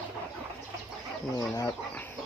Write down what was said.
นี่นะครับ